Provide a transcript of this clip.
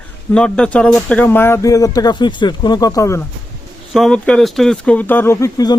নটটা 4000 টাকা, মায়া 2000 টাকা ফিক্সড, কোনো কথা হবে না। চমৎকার স্টাইলিশ কবুতর রফিক পিজন।